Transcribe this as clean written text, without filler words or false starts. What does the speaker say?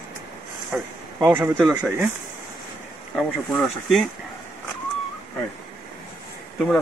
A ver, vamos a meterlas ahí, ¿eh? Vamos a ponerlas aquí. A ver. Tú me las